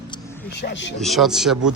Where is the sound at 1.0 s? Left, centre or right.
Centre.